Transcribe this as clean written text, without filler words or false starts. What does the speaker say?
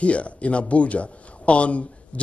Here in Abuja on